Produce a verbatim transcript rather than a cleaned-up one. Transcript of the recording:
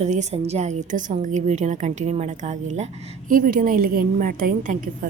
ಸಂಜೆ ಆಗಿತ್ತು, ಸೊ ಹಾಗಾಗಿ ವೀಡಿಯೋನ ಕಂಟಿನ್ಯೂ ಮಾಡೋಕ್ಕಾಗಿಲ್ಲ. ಈ ವಿಡಿಯೋನ ಇಲ್ಲಿಗೆ ಎಂಡ್ ಮಾಡ್ತಾಯಿದ್ದೀನಿ. Thank you for.